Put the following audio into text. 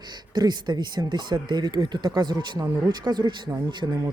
389. Ой, тут така зручна, ну ручка зручна, нічого не можу.